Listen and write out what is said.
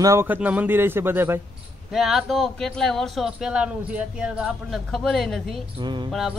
જૂના વખતના મંદિર છે બધા ભાઈ? ને આ તો કેટલાય વર્ષો પહેલાનું છે, અત્યારે તો આપણને ખબર નથી. પણ આ.